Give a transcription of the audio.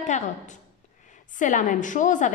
Carotte. C'est la même chose avec.